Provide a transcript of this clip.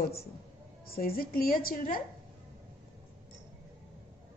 Also. So is it clear, children?